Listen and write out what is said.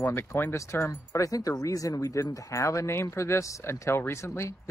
One that coined this term, but I think the reason we didn't have a name for this until recently